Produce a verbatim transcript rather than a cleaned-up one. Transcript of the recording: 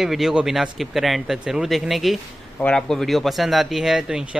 Video को बिना skip करें एंड तक ज़रूर देखने की। अगर आपको वीडियो पसंद आती है तो इंशाअल्लाह।